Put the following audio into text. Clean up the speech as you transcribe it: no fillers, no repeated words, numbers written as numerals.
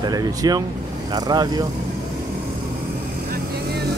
Televisión, la radio.